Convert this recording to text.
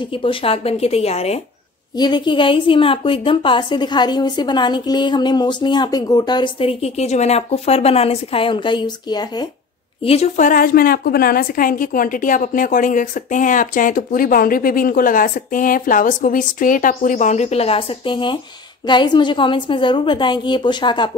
की पोशाक बनके तैयार है। ये देखिए गाइज, ये मैं आपको एकदम पास से दिखा रही हूँ। इसे बनाने के लिए हमने मोस्टली यहाँ पे गोटा और इस तरीके के जो मैंने आपको फर बनाने सिखाया उनका यूज़ किया है। ये जो फर आज मैंने आपको बनाना सिखाया, इनकी क्वांटिटी आप अपने अकॉर्डिंग रख सकते हैं। आप चाहें तो पूरी बाउंड्री पे भी इनको लगा सकते हैं, फ्लावर्स को भी स्ट्रेट आप पूरी बाउंड्री पे लगा सकते हैं। गाइज मुझे कमेंट्स में ज़रूर बताएं कि ये पोशाक आपको